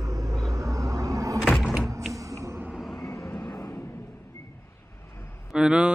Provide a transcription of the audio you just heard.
Bueno,